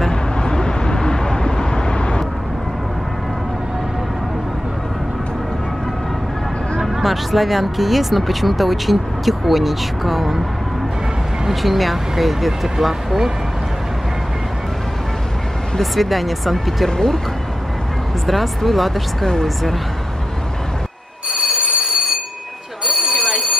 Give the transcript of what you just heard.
Марш славянки есть, но почему-то очень тихонечко он. Очень мягко идет теплоход. До свидания, Санкт-Петербург. Здравствуй, Ладожское озеро.